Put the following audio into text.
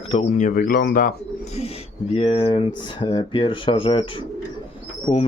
To u mnie wygląda. Więc pierwsza rzecz, u